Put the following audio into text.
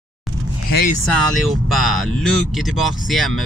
Hejsan allihopa! Luke är tillbaks igen med.